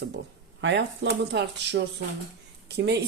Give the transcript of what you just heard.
Bu. Hayatla mı tartışıyorsun? Kime?